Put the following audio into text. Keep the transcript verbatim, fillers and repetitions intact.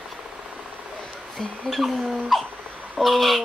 Say hello. Oh.